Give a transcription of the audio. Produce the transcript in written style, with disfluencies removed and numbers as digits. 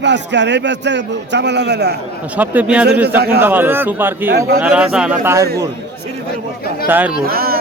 সবথেকে পেঁয়াজের বীজটা কোনটা ভালো, সুপার কি না রাজা না তাহেরপুর? তাহেরপুর।